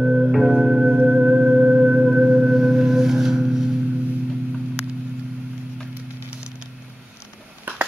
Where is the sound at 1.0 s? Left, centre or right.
Right.